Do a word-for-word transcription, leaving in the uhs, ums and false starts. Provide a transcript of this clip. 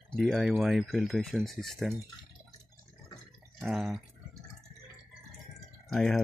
D I Y filtration system. Uh, I have.